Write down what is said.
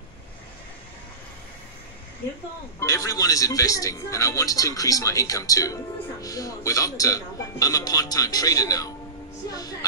Everyone is investing, and I wanted to increase my income too. With Octa, I'm a part-time trader now.